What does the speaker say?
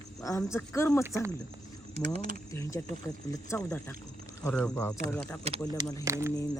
आमचं कर्मच चांगलं. मग त्यांच्या टोक्यात पडलं 14 टाकू. अरे बाप. 14 टाकू पडलं. मला हे.